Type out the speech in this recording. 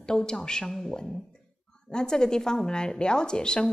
都叫声闻。那这个地方我们来了解声。